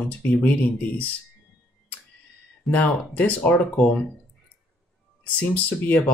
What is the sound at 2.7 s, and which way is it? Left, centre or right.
Speech, left.